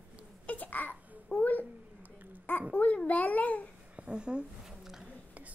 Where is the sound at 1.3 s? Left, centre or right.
Left.